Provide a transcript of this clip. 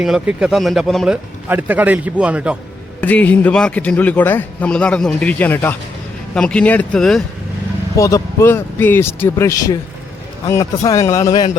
നിങ്ങളൊക്കെ ഇക്ക തന്നിട്ടുണ്ട്. അപ്പോൾ നമ്മൾ അടുത്ത കടയിലേക്ക് പോവാണ് കേട്ടോ. ജയ് ഹിന്ദ് മാർക്കറ്റിന്റെ ഉള്ളിൽ കൂടെ നമ്മൾ നടന്നുകൊണ്ടിരിക്കുകയാണ് കേട്ടോ. നമുക്കിനി അടുത്തത് പുതപ്പ്, പേസ്റ്റ്, ബ്രഷ് അങ്ങനത്തെ സാധനങ്ങളാണ് വേണ്ടത്.